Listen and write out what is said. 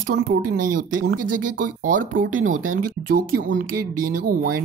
Histone protein नहीं होते, उनकी जगह कोई और प्रोटीन होते हैं उनके, जो कि उनके डीएनए को वाइंड।